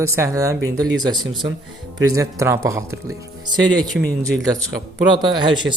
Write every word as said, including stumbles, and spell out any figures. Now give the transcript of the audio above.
Səhnələrin birində Lisa Simpson prezident Trumpı xatırlayır. Seriya iki minci ildə çıxıb. Burada hər şey.